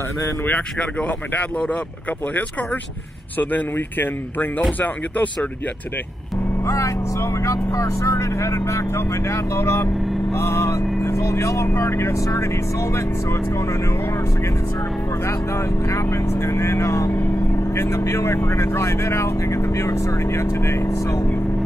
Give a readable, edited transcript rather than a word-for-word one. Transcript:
And then we actually got to go help my dad load up a couple of his cars, so then we can bring those out and get those certed yet today. All right, so we got the car certed, headed back to help my dad load up his old yellow car to get it certed. He sold it, so it's going to a new owner, so getting it certed before that happens. And then getting the Buick, we're gonna drive it out and get the Buick certed yet today. So